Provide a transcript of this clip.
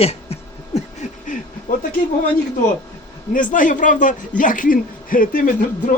Отакий був анекдот. Не знаю, правда, як він тими.